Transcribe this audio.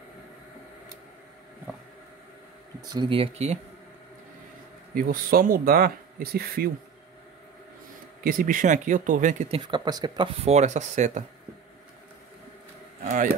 Ó, desliguei aqui. E vou só mudar esse fio. Porque esse bichinho aqui eu tô vendo que tem que ficar, parece que é pra fora essa seta. Ai, ai.